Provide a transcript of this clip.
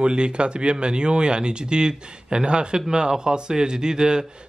واللي كاتب يمه new يعني جديد، يعني هاي خدمة أو خاصية جديدة.